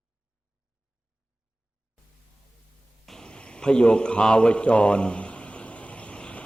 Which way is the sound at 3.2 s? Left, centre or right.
Left.